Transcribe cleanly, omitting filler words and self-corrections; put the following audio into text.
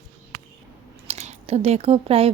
তো দেখো প্রায়।